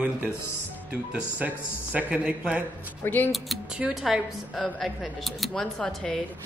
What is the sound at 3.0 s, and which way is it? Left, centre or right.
Speech, left.